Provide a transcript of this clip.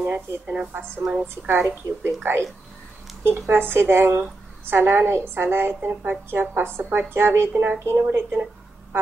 චේතනා පස්ස මනසිකාරය කියපු එකයි. ඊට පස්සේ දැන් සලායතන පත්‍ය පස්ස පත්‍ය වේදනා කියනකොට එතන.